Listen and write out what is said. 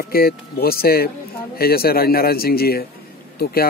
के बहुत से है, जैसे राजनारायण सिंह जी है, तो क्या?